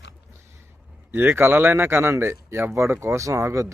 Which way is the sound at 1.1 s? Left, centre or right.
Right.